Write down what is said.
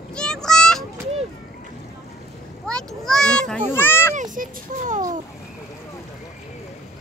Yes, ayo.